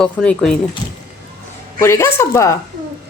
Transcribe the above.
কখনোই করি না। পড়ে গেছে আব্বা?